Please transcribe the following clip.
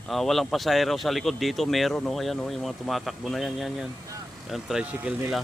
Walang pasahero sa likod dito, meron, oh. Ayan, oh, yung mga tumatakbo na yan, yan, yan. Yan, tricycle nila.